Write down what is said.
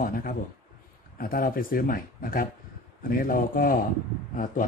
นะครับผม ถ้าเราไปซื้อใหม่นะครับ อันนี้เราก็ ตรวจ